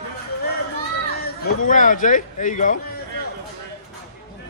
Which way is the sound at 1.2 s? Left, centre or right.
Left.